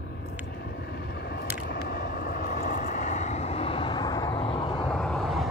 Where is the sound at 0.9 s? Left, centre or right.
Left; by 4.9 s centre.